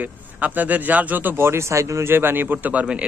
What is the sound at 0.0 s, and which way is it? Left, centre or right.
A man's voice, right.